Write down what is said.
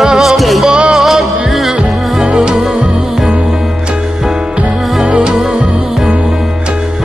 Mistake. For you.